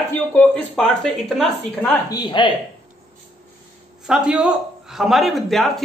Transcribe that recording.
को इस पाठ से इतना सीखना ही है। साथियों, हमारे विद्यार्थी।